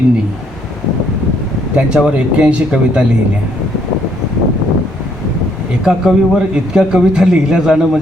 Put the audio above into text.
त्यांच्यावर 81 कविता लिहिल्या. एका कवीवर इतक्या कविता लिहिल्या जाणं म्हणजे.